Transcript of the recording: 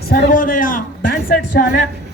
ಸರ್ವೋದಯ band set ಶಾಲೆ.